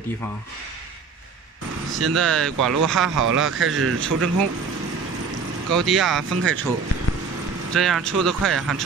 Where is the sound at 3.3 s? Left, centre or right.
Right.